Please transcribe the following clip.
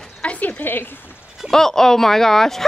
I see a pig. Oh, oh my gosh.